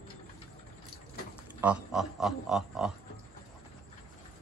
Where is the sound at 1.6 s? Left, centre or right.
Centre.